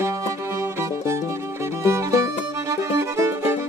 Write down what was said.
(no speech)